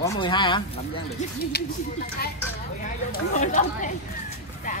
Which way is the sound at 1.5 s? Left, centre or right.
Left.